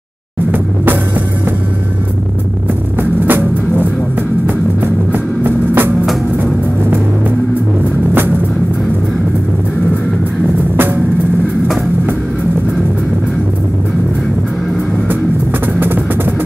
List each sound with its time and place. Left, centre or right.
3.0 s music: right
5.1 s music: right